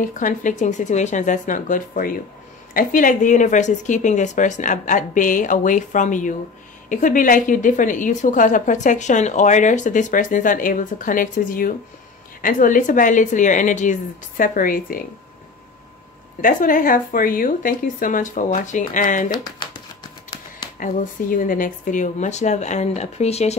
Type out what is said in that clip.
Conflicting situations, that's not good for you. I feel like the universe is keeping this person at bay, away from you. It could be like you took out a protection order, so this person is not able to connect with you. And so little by little, your energy is separating. That's what I have for you. Thank you so much for watching, and I will see you in the next video. Much love and appreciation.